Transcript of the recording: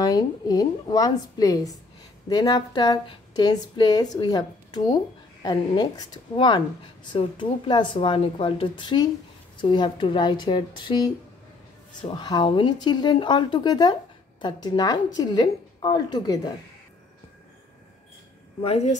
9 in ones place. Then after tens place we have 2 and next 1. So 2 plus 1 equal to 3. So we have to write here 3. So how many children altogether? 39 children altogether. My dear